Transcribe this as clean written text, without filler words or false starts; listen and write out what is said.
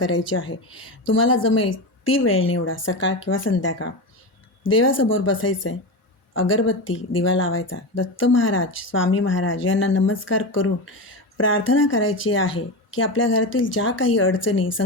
करायची आहे. तुम्हाला जमेल ती वेळ निवडा, सकाळ किंवा संध्याकाळ. देवासमोर बसायचं आहे, अगरबत्ती दिवा लावायचा, दत्त महाराज, स्वामी महाराज यांना नमस्कार करून प्रार्थना करायची आहे की आपल्या घरातील ज्या काही अडचणी.